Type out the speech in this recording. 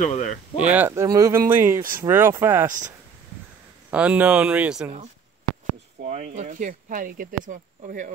Over there. Why? Yeah, they're moving leaves real fast. Unknown reasons. There's flying ants. Look here, Patty, get this one. Over here.